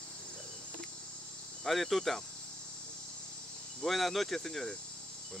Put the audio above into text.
Alli tuta. Buenas noches, señores.